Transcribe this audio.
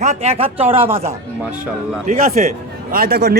এক হাত চওড়া মাজা। মাশাআল্লাহ। ঠিক আছে, আর দেখো।